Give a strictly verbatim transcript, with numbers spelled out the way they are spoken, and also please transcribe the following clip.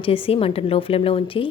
చేసి మంటను లో ఫ్లేమ్లో ఉంచి.